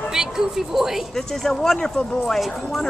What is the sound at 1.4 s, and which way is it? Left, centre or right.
Speech, centre.